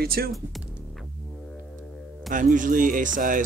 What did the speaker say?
32. I'm usually a size